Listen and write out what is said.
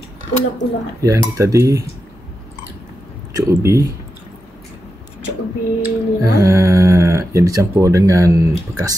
Ulam-ulam. Yang ni tadi pucuk ubi. Pucuk ubi lima. Yang dicampur dengan.